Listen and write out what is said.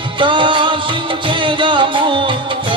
దర్శించేదము.